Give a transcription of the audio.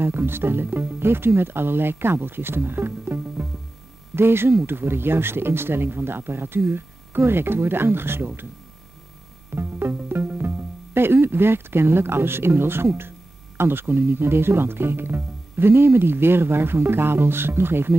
Kunt stellen, heeft u met allerlei kabeltjes te maken. Deze moeten voor de juiste instelling van de apparatuur correct worden aangesloten. Bij u werkt kennelijk alles inmiddels goed. Anders kon u niet naar deze band kijken. We nemen die wirwar van kabels nog even met.